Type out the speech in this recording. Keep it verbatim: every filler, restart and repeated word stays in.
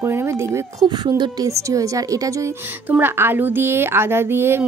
করে নেবে, দেখবে খুব সুন্দর টেস্টি হয়েছে। আর এটা যদি তোমরা আলু দিয়ে, আদা দিয়ে।